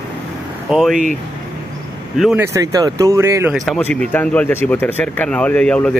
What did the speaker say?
Hoy, lunes 30 de octubre, los estamos invitando al 13º Carnaval de Diablos de